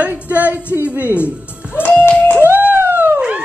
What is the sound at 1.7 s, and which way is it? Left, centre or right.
Music, left.